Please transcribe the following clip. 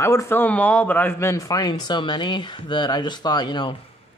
I would film them all, but I've been finding so many that I just thought, you know,